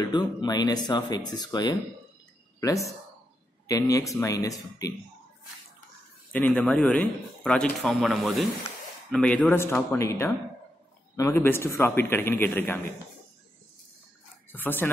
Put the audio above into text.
To minus of x square plus 10x minus 15. Then இந்த மாதிரி ஒரு ப்ராஜெக்ட் form பண்ணும்போது நம்ம எதோட ஸ்டாப் பண்ணிக்கிட்டால் நமக்கு பெஸ்ட் ப்ராஃபிட் கிடைக்குன்னு கேட்டிருக்காங்க. ஸோ ஃபஸ்ட் என்ன